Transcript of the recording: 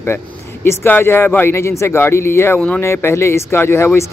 है। इसका जो है भाई ने जिनसे गाड़ी ली है उन्होंने पहले इसका जो है वो इस।